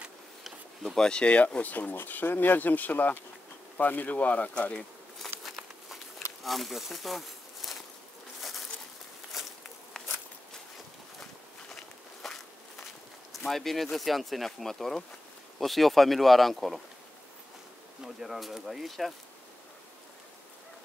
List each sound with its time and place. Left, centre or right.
0.9 s speech: centre
5.2 s a sound: centre
6.4 s speech: centre
8.4 s a sound: centre
9.3 s walk: centre
9.9 s walk: centre
11.7 s walk: centre
13.3 s speech: centre
18.0 s speech: centre